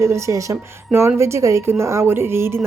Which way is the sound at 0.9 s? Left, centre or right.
Right.